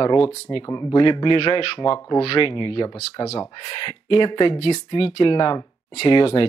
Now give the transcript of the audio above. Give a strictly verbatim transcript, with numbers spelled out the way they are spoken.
Родственникам, ближайшему окружению, я бы сказал. Это действительно серьезная